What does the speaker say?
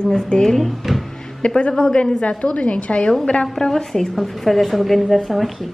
Dele. Depois eu vou organizar tudo, gente, aí eu gravo pra vocês quando for fazer essa organização aqui.